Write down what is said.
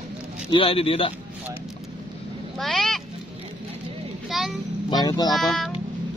Iya, ini dia dah. Baik. Dan Baik itu apa?